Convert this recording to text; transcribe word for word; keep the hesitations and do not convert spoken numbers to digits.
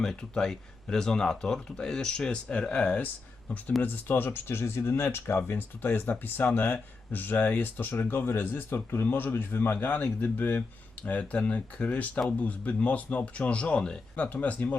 Tutaj rezonator, tutaj jeszcze jest R S, no przy tym rezystorze przecież jest jedyneczka, więc tutaj jest napisane, że jest to szeregowy rezystor, który może być wymagany, gdyby ten kryształ był zbyt mocno obciążony. Natomiast nie może